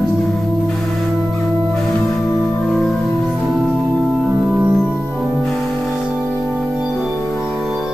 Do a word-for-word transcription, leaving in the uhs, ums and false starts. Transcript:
(no speech)